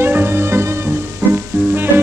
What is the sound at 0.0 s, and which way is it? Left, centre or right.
Music, right.